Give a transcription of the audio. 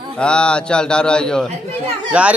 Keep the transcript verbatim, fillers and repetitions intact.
હા, ચાલ, તારો આવી ગયો.